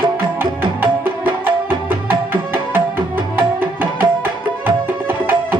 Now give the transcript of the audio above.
(no speech)